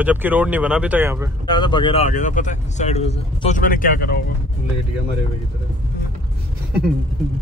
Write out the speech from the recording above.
जबकि रोड नहीं बना अभी तक यहाँ पे। ज़्यादा बगैर आ गया था पता है साइड में से। सोच मैंने क्या करा होगा, लेट गया मरे हुए की तरह।